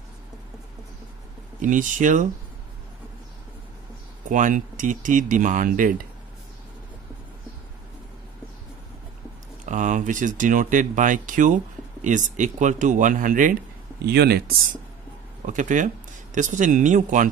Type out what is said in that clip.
Initial quantity demanded, which is denoted by Q, is equal to 100 units. Okay, here त्यसपछि new.